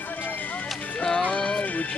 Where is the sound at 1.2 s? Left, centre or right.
Left.